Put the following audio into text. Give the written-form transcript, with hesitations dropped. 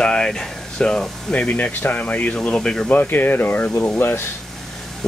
So maybe next time I use a little bigger bucket or a little less.